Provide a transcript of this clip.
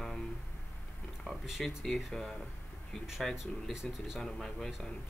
I appreciate if you try to listen to the sound of my voice and